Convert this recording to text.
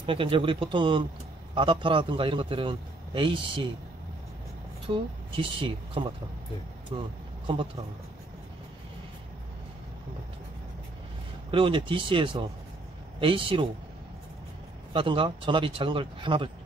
그러니까 이제 우리 보통은 아답터라든가 이런 것들은 AC to DC 컨버터. 네. 컨버터라고. 컨버터. 그리고 이제 DC에서 AC로 라든가 전압이 작은 걸 전압을.